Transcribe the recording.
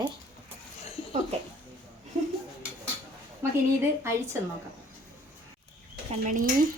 Okay, നമുക്കിനി ഇത് അഴിച്ചെന്ന് നോക്കാം. കൺമണി.